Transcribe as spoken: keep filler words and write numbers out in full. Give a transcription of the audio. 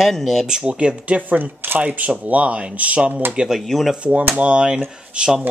Pen nibs will give different types of lines. Some will give a uniform line, some will